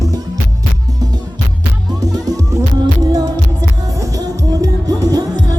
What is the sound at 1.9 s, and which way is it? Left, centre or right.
Music, right.